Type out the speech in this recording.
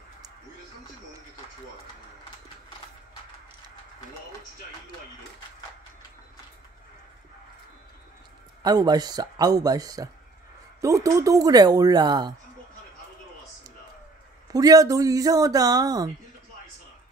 오히려 삼진 먹는 게 더 좋아요. 노아웃 주자 1루와 2루. 아우 맛있어. 아우 맛있어. 또 그래 올라. 한복판에 바로 들어갔습니다. 보리야, 너 이상하다. 필드 플라이 선언.